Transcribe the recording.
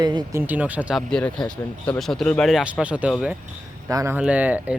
এই তিনটি নকশা চাপ দিয়ে রেখে আসবেন, তবে শত্রুর বাড়ির আশপাশ হতে হবে, তা না হলে এই।